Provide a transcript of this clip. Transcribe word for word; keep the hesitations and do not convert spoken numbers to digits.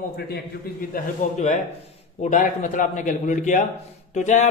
Operating activities with the help of जो है वो डायरेक्ट मेथड आपने कैलकुलेट किया। तो चाहे।